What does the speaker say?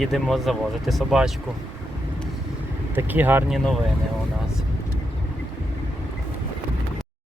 Їдемо завозити собачку. Такі гарні новини у нас.